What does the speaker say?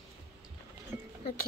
Okay.